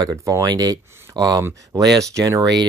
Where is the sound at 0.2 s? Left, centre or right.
Right.